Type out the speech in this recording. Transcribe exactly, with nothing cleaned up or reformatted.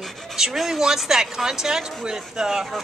She really wants that contact with uh, her.